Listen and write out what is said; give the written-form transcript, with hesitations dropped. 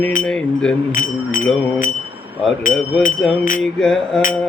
நினைந்தன் உள்ளம் பரவசமிக.